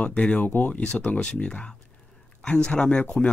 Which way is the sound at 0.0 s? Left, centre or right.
Left.